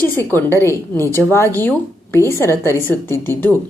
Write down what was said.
ಯೋಚಿಸಿಕೊಂಡರೆ ನಿಜವಾಗಿಯೂ ಬೇಸರ ತರಿಸುತ್ತಿದ್ದುದು.